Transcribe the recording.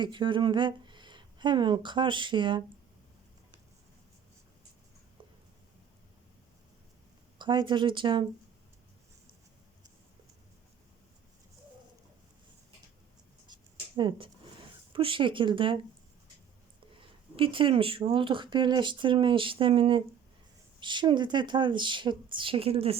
Çekiyorum ve hemen karşıya kaydıracağım. Evet, bu şekilde bitirmiş olduk birleştirme işlemini. Şimdi detaylı şekilde.